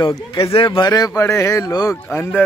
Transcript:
कैसे भरे पड़े हैं लोग अंदर।